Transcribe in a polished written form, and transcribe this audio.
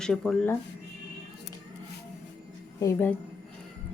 বসে পড়লাম। এইবার।